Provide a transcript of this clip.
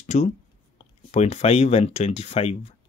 2.5 and 25.